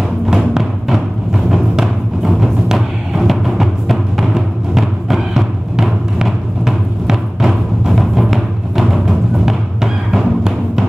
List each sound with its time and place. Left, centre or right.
0.3 s music: centre